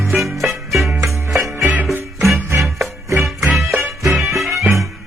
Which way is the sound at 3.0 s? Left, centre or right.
Right.